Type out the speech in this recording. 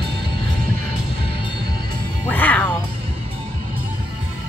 Wow.